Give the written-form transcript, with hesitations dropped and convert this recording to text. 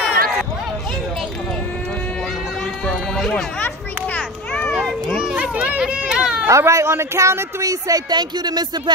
That's free cash. All right, on the count of three, say thank you to Mr.